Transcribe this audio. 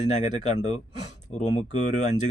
നഗരം കണ്ടു. റൂമുക്ക് ഒരു 5.